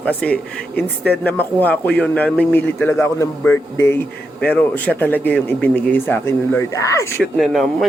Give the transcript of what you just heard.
Kasi instead na makuha ko yun na mamili talaga ako ng birthday, pero siya talaga yung ibinigay sa akin ni Lord. Ah, shoot na naman.